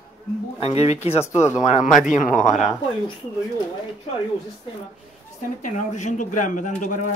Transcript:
Anche picchì s'astuta dumani a matina ora. No, poi u stutu iu, e cioè iu sistema, ci stai mittennu n'autri 100 grammi, tantu per